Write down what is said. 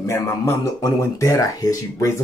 Man, my mom the only one dead out here. She raised